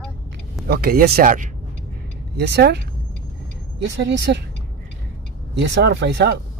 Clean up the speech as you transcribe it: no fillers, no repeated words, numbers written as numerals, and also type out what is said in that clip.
Okay، يسار يسار يسار يسار يسار فيصل.